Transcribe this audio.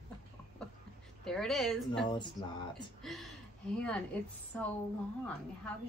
There it is. No, it's not. Hang on, it's so long. How did